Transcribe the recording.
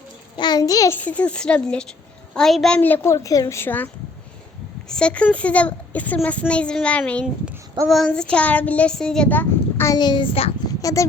Yani direkt sizi ısırabilir. Ay, ben bile korkuyorum şu an. Sakın size ısırmasına izin vermeyin. Babanızı çağırabilirsiniz ya da annenizden. Ya da